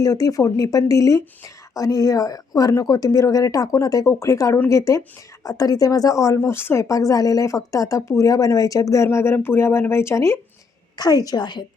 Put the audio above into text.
होती, फोडणी पण दिली आणि वरनं कोथिंबीर वगैरे टाकून आता एक उकळी काढून घेते. तर इथे माझा ऑलमोस्ट स्वयंपाक झालेला आहे. फक्त आता पुऱ्या बनवायच्या आहेत, गरमागरम पुऱ्या बनवायच्या आणि खायच्या आहेत.